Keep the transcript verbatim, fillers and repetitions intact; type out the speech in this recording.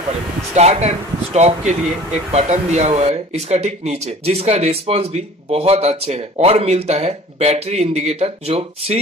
पड़ेगा। Start and stop के लिए एक बटन दिया हुआ है इसका ठीक नीचे, जिसका रिस्पॉन्स भी बहुत अच्छे है। और मिलता है बैटरी इंडिकेटर जो।